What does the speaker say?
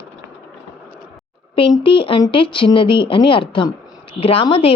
పెంటి అంటే చిన్నది అని అర్థం. గ్రామ.